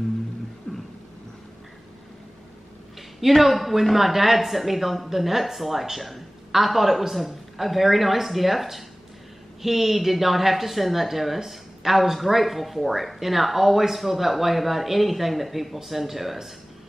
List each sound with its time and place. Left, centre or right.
0.7 s beatboxing: left
3.2 s a woman's voice: centre